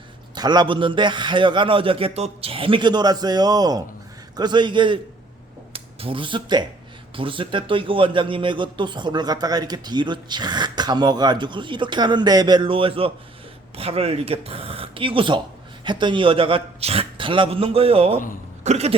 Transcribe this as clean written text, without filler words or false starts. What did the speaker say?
달라붙는데 하여간 어저께 또 재밌게 놀았어요. 그래서 이게 브루스 때 또 이거 원장님의 그 또 손을 갖다가 이렇게 뒤로 착 감아가지고 이렇게 하는 레벨로 해서 팔을 이렇게 탁 끼고서 했더니 여자가 착 달라붙는 거예요. 그렇게.